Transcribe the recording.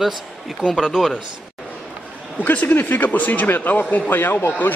E compradoras. O que significa para o Sindimetal acompanhar o balcão de